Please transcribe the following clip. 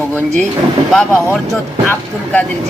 গঞ্জি বাবা হযরত আব্দুল কাদের।